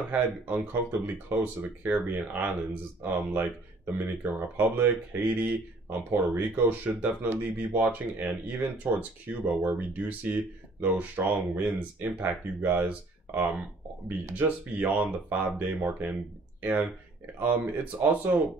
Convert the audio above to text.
Head uncomfortably close to the Caribbean islands, like Dominican Republic, Haiti, Puerto Rico should definitely be watching, and even towards Cuba, where we do see those strong winds impact you guys just beyond the 5-day mark. And it's also